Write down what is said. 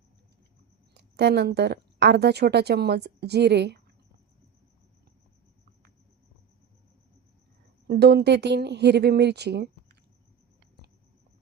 त्यानंतर अर्धा छोटा चम्मच जिरे, 2 ते 3 हिरवी मिरची.